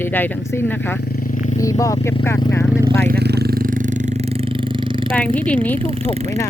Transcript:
ใดๆทั้งสิ้นนะคะ มีบ่อเก็บกักน้ำหนึ่งใบนะคะ แปลงที่ดินนี้ถูกถมไว้นา